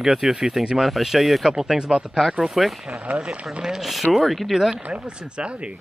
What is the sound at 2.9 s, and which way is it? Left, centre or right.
Speech, right.